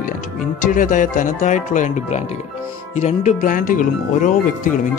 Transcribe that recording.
ലാൻഡും ഇന്ത്യയുടേതായ തനതായിട്ടുള്ള രണ്ട് ബ്രാൻഡുകൾ. ഈ രണ്ട് ബ്രാൻഡുകളും ഓരോ വ്യക്തികളും.